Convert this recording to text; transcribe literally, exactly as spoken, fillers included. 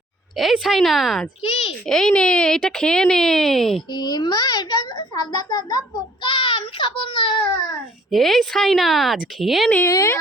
এই সাইনাজ, কি? এই নে, এটা খেয়ে নে। এমা, এটা তো সাদা সাদা পোকা, আমি খাবো না। এই সাইনাজ, খেয়ে নে।